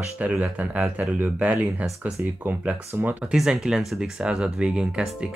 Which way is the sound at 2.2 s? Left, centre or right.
Right.